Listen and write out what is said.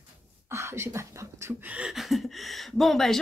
Ah, j'ai mal partout. Bon, ben, je